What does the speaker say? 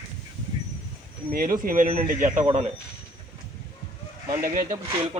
మేలు ఫీమేల్ నుండి జత కూడా మన దగ్గర అయితే ఇప్పుడు సేల్కు.